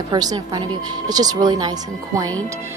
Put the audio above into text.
The person in front of you. It's just really nice and quaint.